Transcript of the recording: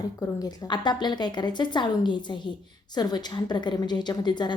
करून घेतलं. आता आपल्याला काय करायचं आहे, चाळून घ्यायचं आहे सर्व छान प्रकारे. म्हणजे ह्याच्यामध्ये जरा.